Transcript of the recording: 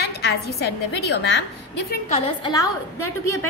And as you said in the video, ma'am, different colors allow there to be a better